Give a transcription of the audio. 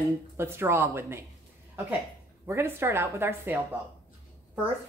Let's draw with me. Okay, we're going to start out with our sailboat. First,